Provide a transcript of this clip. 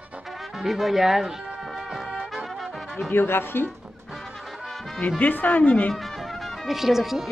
Les voyages. Les biographies. Les dessins animés. La philosophie.